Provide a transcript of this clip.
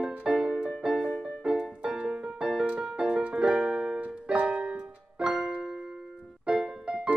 (no speech)